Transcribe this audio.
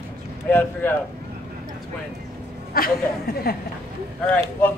I gotta figure out twins. Okay. All right. Well.